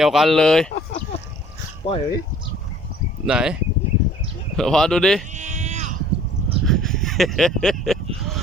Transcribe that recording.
ยวกันเลย ปล่อยไว้ ไหน พอดูดิ